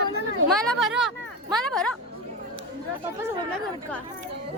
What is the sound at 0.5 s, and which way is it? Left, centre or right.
A woman's voice, centre.